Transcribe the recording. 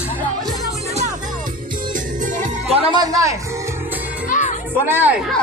Tua naman, Nay. Tua na, ay.